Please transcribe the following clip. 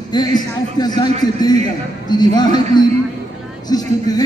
Er ist auf der Seite derer, die die Wahrheit lieben, sich für